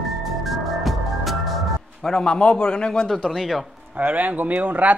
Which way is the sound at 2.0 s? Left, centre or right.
Centre.